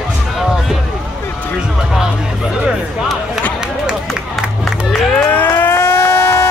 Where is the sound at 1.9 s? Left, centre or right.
Centre.